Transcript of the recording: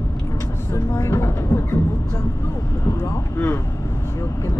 さつまいもとかぼちゃとオクラ。うん。塩っ気も。